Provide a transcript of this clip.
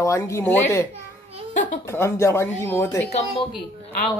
जवान की मौत है, हम जवान की मौत है। निकम्मों की। आओ।